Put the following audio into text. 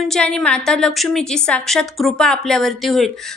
आणि माता लक्ष्मीची साक्षात कृपा आपल्यावरती होईल.